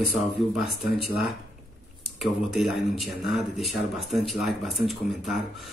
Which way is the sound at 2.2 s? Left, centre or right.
Centre.